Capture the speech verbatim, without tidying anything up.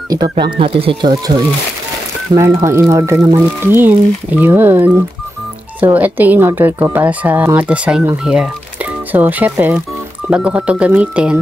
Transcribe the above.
Ipaprank natin si Chocho eh. Meron akong in-order na manikin. Ayun. So, ito yung in-order ko para sa mga design ng hair. So, syempre, bago ko to gamitin,